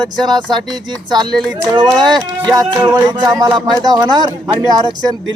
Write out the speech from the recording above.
आरक्षणासाठी जी चाललेली चळवळ आहे, या चळवळीचा मला फायदा होणार आणि मी आरक्षण.